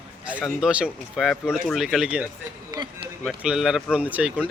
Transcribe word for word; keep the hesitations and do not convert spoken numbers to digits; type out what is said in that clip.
സന്തോഷം, ഉപ്പ ഹാപ്പി കൊണ്ട് തുള്ളി കളിക്കുകയാണ്. മക്കളെല്ലാവരും ഒന്നിച്ചായിക്കൊണ്ട്.